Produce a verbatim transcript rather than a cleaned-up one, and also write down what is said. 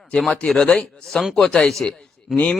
જેમાંથી હૃદય સંકોચાય છે. નિયમિત.